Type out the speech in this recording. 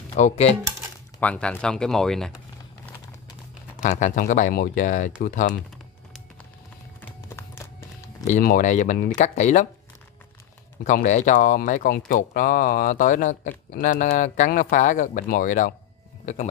Ok, hoàn thành xong cái mồi nè, hoàn thành xong cái bài mồi chua thơm. Bị mồi này giờ mình đi cắt kỹ lắm, không để cho mấy con chuột nó tới nó cắn nó phá cái bịch mồi đâu. Rất là.